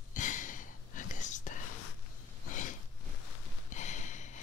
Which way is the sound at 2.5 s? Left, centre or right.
Left.